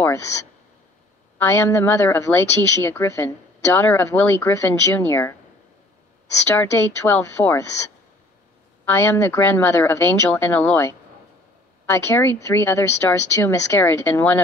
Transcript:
Fourths. I am the mother of Laetitia Griffin, daughter of Willie Griffin Jr. Start date 12 fourths. I am the grandmother of Angel and Aloy. I carried 3 other stars, 2 miscarried and 1.